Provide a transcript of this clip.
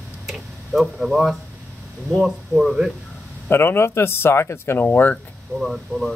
Oh, I lost part of it. I don't know if this socket's going to work. Hold on, hold on.